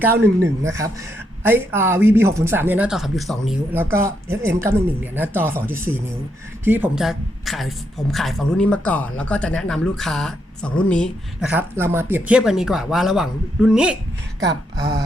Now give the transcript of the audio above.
911 นะครับไอ้VB 603เนี่ยหน้าจอ 3.2 นิ้ว แล้วก็ FM 911เนี่ยหน้าจอ 2.4 นิ้ว ที่ผมจะขายผมขายสองรุ่นนี้มาก่อน แล้วก็จะแนะนำลูกค้า 2 รุ่นนี้นะครับ เรามาเปรียบเทียบกันดีกว่าว่าระหว่างรุ่นนี้กับ